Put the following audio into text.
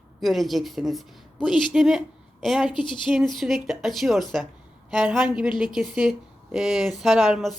göreceksiniz. Bu işlemi eğer ki çiçeğiniz sürekli açıyorsa, herhangi bir lekesi, sararması